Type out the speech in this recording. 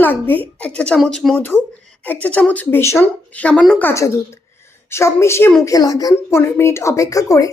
লাগবে 1 চা চামচ মধু, 1 চা চামচ বেসন, সামান্য কাঁচা দুধ। সব মিশিয়ে মুখে লাগান। 15 মিনিট অপেক্ষা করে।